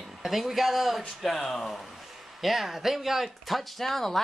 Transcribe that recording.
I think we got a touchdown. Yeah, I think we got a touchdown. The